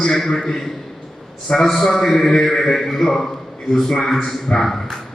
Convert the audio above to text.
సరస్వతి నిలయం ఏదైతుందో ఇది ఉస్మానియా యూనివర్సిటీ ప్రాంతం.